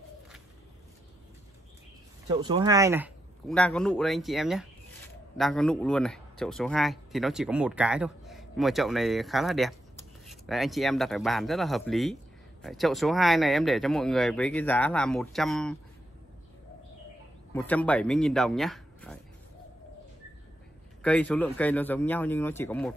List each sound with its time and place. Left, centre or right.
2.2 s speech: centre
17.5 s speech: centre
21.0 s speech: centre